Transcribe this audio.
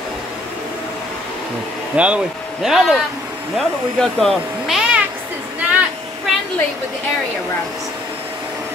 Now that we got the Max is not friendly with the area rugs.